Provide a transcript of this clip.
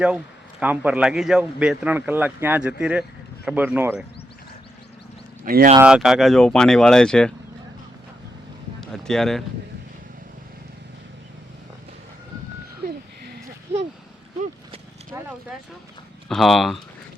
જાઓ, કામ પર લાગી જાઓ. 2-3 કલાક ક્યાં જતી રહે ખબર ન રહે. અહીંયા કાકા જો પાણી વાળે છે અત્યારે. હા.